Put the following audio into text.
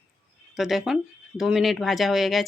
তো দেখুন 2 মিনিট ভাজা হয়ে গেছে।